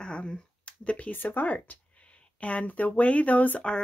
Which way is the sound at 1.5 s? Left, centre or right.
Left.